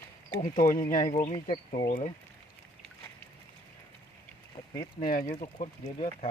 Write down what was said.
กุ้งโตใหญ่ๆ บ่มีจักโตเลย ก็ติดแน่อยู่ทุกคน เดี๋ยว